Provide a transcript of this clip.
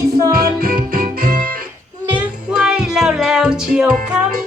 สน นึกไว้แล้วแล้วเชียวคำ